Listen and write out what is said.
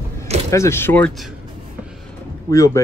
It has a short wheelbase.